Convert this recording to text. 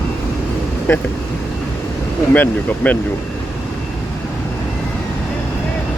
โอ้แม่นอยู่ครับแม่นอยู่